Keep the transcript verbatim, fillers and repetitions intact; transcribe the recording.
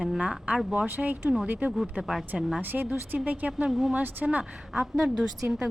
না, আর বর্ষায় একটু নদীতে ঘুরতে পারছেন না, সেই দুশ্চিন্তায় কি আপনার ঘুম আসছে না? আপনার দুশ্চিন্তা।